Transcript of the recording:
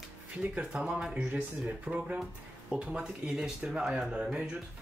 Flickr tamamen ücretsiz bir program. Otomatik iyileştirme ayarları mevcut.